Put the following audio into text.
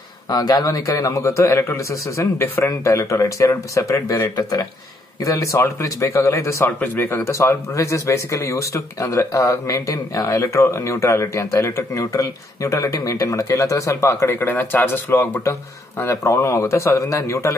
ಗ್ಯಾಲ್ವನಿಕಲ್ಲಿ ನಮಗೆ ಗೊತ್ತು, electrolysis is in different electrolytes, ಎರಡು ಸೆಪರೇಟ್ ಬೇರೆ ಇಟ್ಟಿರ್ತಾರೆ. ಇದರಲ್ಲಿ ಸಾಲ್ಟ್ ಬ್ರಿಡ್ಜ್ ಬೇಕಾಗಲ್ಲ, ಇದು ಸಾಲ್ಟ್ ಬ್ರಿಡ್ಜ್ ಬೇಕಾಗುತ್ತೆ. Salt bridge is basically used to ಅಂದ್ರೆ maintain electro neutrality ಅಂತ, electric neutrality maintain ಮಾಡಕ್ಕೆ. ಇಲ್ಲಾಂದ್ರೆ ಸ್ವಲ್ಪ ಆ ಕಡೆ ಈ ಕಡೆ ಚಾರ್ಜಸ್ ಫ್ಲೋ ಆಗ್ಬಿಟ್ಟು ಅಂದ್ರೆ ಪ್ರಾಬ್ಲಮ್ ಆಗುತ್ತೆ. ಸೊ ಅದರಿಂದ ನ್ಯೂಟ್ರಾಲಿಟಿ.